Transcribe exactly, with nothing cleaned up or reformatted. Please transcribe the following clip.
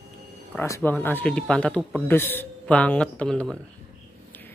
Keras banget asli, di pantat tuh pedes banget teman-teman.